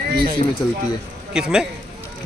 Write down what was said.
ये इसी में चलती है। किसमें?